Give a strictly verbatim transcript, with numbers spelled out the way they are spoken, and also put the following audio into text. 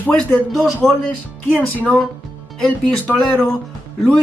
Después de dos goles, ¿quién sino? El pistolero Luis.